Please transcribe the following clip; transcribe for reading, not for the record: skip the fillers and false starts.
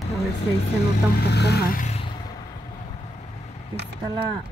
A ver si ahí se nota un poco más. Aquí está la